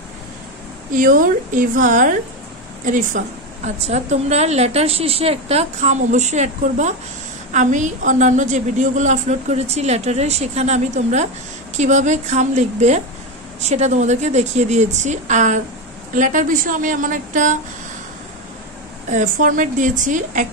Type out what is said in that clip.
Your ever Rifa. আচ্ছা, তোমরা letter শেষে একটা খাম অবশ্যই অ্যাড করবা। আমি অন্যান্য যে ভিডিওগুলো আপলোড করেছি লেটারে, সেখানে আমি তোমরা কিভাবে খাম লিখবে সেটা তোমাদেরকে দেখিয়ে দিয়েছি। আর লেটার বিষয়ে আমি এমন একটা ফরম্যাট দিয়েছি।